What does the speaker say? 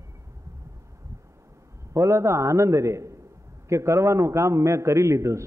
ઓલો તો આનંદ રે કે કરવાનું કામ મેં કરી લીધું.